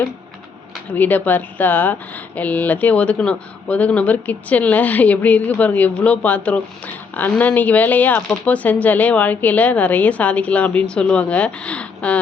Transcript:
வீடை பார்த்தா எல்லாத்தையும் ஒதுக்கணும். ஒதுக்கின பிறகு கிச்சனில் எப்படி இருக்குது பாருங்கள், எவ்வளோ பாத்திரம். அன்னன்னைக்கு வேலையை அப்பப்போ செஞ்சாலே வாழ்க்கையில் நிறைய சாதிக்கலாம் அப்படின்னு சொல்லுவாங்க.